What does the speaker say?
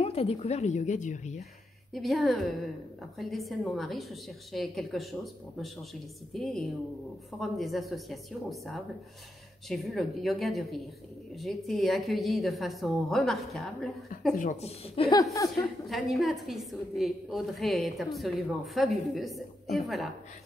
Comment t'as découvert le yoga du rire? Eh bien, après le décès de mon mari, je cherchais quelque chose pour me changer les idées et au Forum des associations au Sable, j'ai vu le yoga du rire. J'ai été accueillie de façon remarquable. C'est gentil. L'animatrice Audrey est absolument fabuleuse. Et voilà.